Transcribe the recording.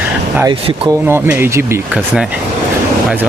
Aí ficou o nome aí de Bicas, né? Mas eu